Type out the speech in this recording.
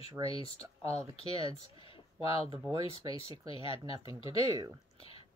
Raised all the kids while the boys basically had nothing to do.